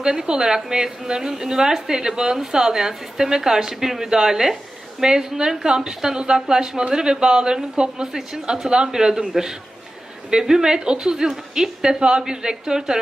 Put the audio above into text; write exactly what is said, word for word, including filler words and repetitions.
Organik olarak mezunlarının üniversiteyle bağını sağlayan sisteme karşı bir müdahale, mezunların kampüsten uzaklaşmaları ve bağlarının kopması için atılan bir adımdır. Ve BÜMED otuz yıl ilk defa bir rektör tarafından